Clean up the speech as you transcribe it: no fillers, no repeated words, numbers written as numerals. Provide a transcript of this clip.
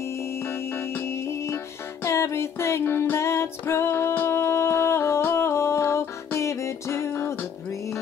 Everything that's pro, leave it to the